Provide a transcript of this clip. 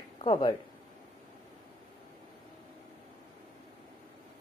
covered.